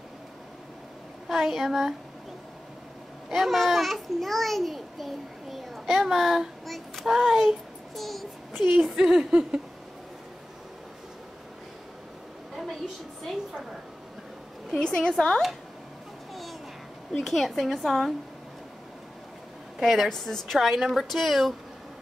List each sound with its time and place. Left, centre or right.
1.3 s a woman's voice: centre
3.3 s a child's voice: centre
8.9 s a woman's voice: centre
12.5 s a sound: centre
14.8 s a woman's voice: centre
17.2 s a woman's voice: centre
19.8 s a woman's voice: centre
20.1 s a woman's voice: centre
20.5 s a woman's voice: centre